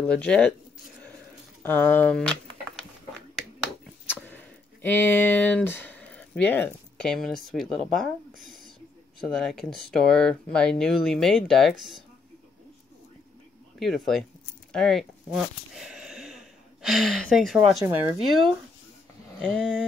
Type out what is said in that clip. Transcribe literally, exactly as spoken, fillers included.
Legit. Um, and yeah, came in a sweet little box so that I can store my newly made decks beautifully. All right, well, thanks for watching my review, and